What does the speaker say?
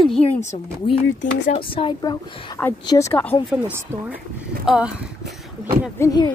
Been hearing some weird things outside, bro. I just got home from the store. I mean, I've been hearing.